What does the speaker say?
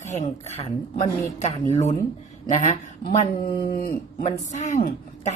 แข่งขันมันมีการลุ้นนะฮะมันสร้างการ